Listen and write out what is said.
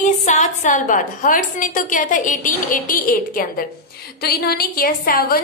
ये 7 साल बाद हर्ट्ज ने तो किया था 1888 के अंदर, तो इन्होंने किया 7।